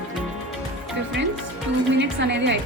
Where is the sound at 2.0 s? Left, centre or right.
Right.